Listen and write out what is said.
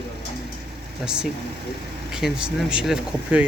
Lastik kendisinden bir şeyler kopuyor.